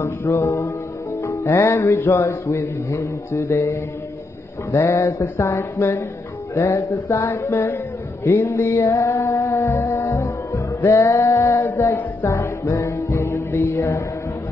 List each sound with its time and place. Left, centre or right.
0.2 s music: left
1.6 s mantra: left
2.2 s music: left
4.7 s mantra: left
6.5 s music: left
7.2 s a sound: left
8.3 s mantra: left
10.1 s music: left